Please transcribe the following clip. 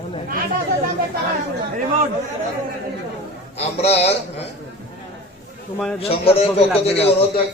আমরা সংগঠনের পক্ষ থেকে অনুরোধ।